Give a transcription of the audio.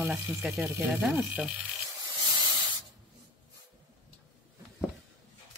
Ulashimizga to'g'ri keladi, ustoz.